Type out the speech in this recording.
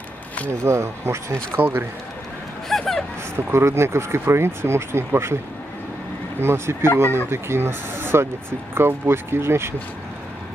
Я не знаю, может, они из Калгари, с такой реднековской провинции, может, они пошли. Эмансипированные такие насадницы, ковбойские женщины.